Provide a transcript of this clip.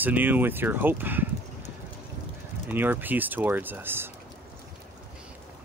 Anew with your hope and your peace towards us.